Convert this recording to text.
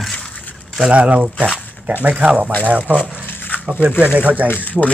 เวลาเราแกะไม้ข้าวออกมาแล้วเพราะเพื่อนๆไม่เข้าใจช่วง